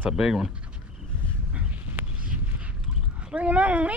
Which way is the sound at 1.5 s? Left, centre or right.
Right.